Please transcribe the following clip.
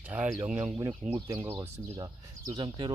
잘 영양분이 공급된 것 같습니다. 이 상태로.